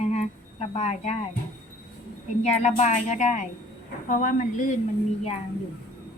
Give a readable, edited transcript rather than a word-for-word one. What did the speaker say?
นะคะระบายได้ เป็นยาระบายก็ได้ เพราะว่ามันลื่นมันมียางอยู่